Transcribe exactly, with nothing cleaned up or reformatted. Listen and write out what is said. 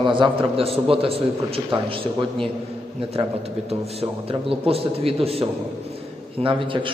Завтра буде субота, собі прочитаєш. Сьогодні не треба тобі того всього. Треба було постити від усього. І навіть якщо